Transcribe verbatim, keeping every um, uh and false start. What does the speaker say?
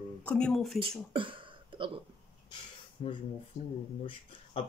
Premier mon fils. Pardon. Moi, je m'en fous. Moi, je...